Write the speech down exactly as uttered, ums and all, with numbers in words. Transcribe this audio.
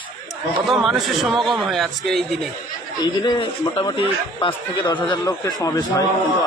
কত মানুষের সমাগম হয় আজকের এই দিনে? এই দিনে মোটামুটি পাঁচ থেকে দশ হাজার লোকের সমাবেশ হয়, কিন্তু।